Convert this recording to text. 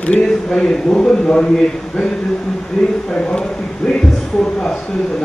Praised by a Nobel laureate, when it has been praised by one of the greatest forecasters.